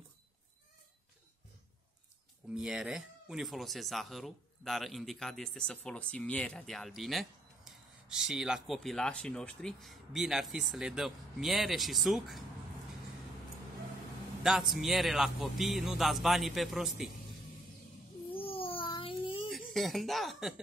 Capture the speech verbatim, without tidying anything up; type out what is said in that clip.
Cu miere, unii folosesc zahărul, dar indicat este să folosim mierea de albine. Și la copilașii noștri, bine ar fi să le dăm miere și suc. Dați miere la copii, nu dați banii pe prostii. Da.